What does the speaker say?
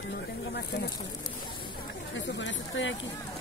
No tengo más teléfono. Eso, por eso estoy aquí.